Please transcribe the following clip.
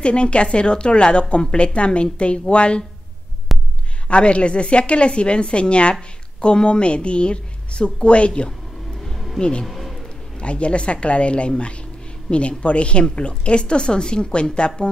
Tienen que hacer otro lado completamente igual. A ver, les decía que les iba a enseñar cómo medir su cuello. Miren, ahí ya les aclaré la imagen. Miren, por ejemplo, estos son 50